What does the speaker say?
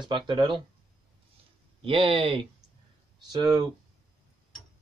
Back to idle. Yay! So.